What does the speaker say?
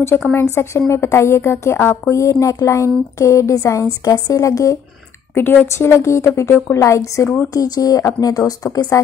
मुझे comment section में बताइएगा कि आपको ये नेकलाइन के डिज़ाइंस कैसे लगे। वीडियो अच्छी लगी तो वीडियो को लाइक ज़रूर कीजिए, अपने दोस्तों के साथ।